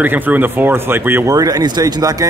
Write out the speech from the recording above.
Really came through in the fourth. Like, were you worried at any stage in that game?